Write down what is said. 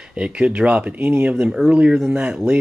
It could drop at any of them earlier than that, later.